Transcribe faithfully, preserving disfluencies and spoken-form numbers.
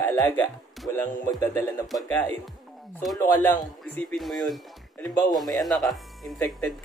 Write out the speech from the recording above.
Alaga, walang magdadala ng pagkain. Solo ka lang, isipin mo yun. Halimbawa, may anak ka, infected.